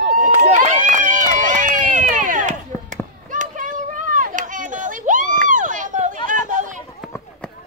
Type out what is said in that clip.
Go, Kayla, run! Go, Emily! Woo! Emily, Emily!